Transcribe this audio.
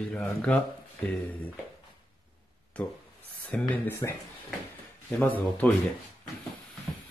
ちらが、洗面ですね。まずおトイレ。